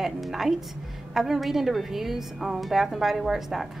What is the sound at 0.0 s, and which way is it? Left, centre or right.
A woman's voice, centre.